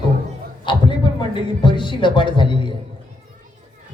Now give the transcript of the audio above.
आपली पण मंडळी बरीचशी लबाड झालेली आहे.